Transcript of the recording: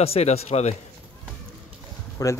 Las Heras, Rade. Por el